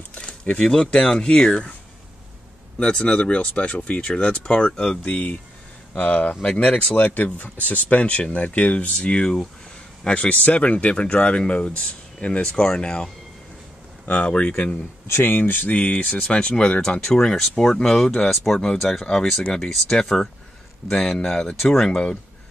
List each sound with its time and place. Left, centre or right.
0.1 s speech: left
2.8 s speech: centre
14.0 s speech: left
15.0 s speech: left
15.7 s speech: left
18.3 s speech: centre
18.9 s speech: centre
20.1 s speech: centre